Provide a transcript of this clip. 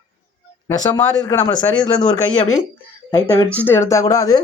விஷம் மாதிரி இருக்க நம்ம சரீரத்துலேருந்து ஒரு கையை அப்படி லைட்டாக வச்சுட்டு எடுத்தால் கூட அது.